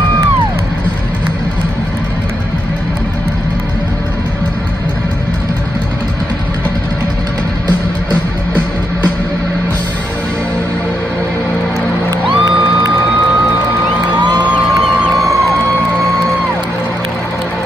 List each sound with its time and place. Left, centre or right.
12.1 s music: right
14.2 s music: right